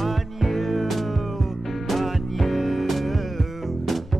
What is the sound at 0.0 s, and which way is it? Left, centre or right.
Music, centre.